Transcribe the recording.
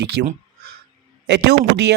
ഏറ്റവും പുതിയ.